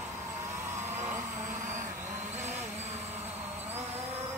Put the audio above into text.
(no speech)